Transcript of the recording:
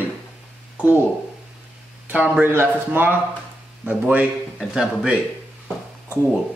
Cool. Tom Brady left his mark. My boy in Tampa Bay. Cool.